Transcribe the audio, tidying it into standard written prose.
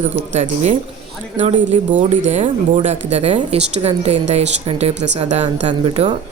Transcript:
ಹೋಗ್ತಾ ಇದ್ದೀವಿ. ನೋಡಿ, ಇಲ್ಲಿ ಬೋರ್ಡ್ ಇದೆ, ಬೋರ್ಡ್ ಹಾಕಿದ್ದಾರೆ ಎಷ್ಟು ಗಂಟೆಯಿಂದ ಎಷ್ಟು ಗಂಟೆ ಪ್ರಸಾದ ಅಂತ ಅಂದ್ಬಿಟ್ಟು.